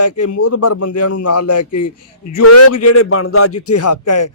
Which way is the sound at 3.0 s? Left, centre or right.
Left.